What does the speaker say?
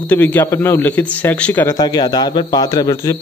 उक्त विज्ञापन में उल्लिखित शैक्षिक अर्हता के आधार पर पात्र अभ्यर्थियों से।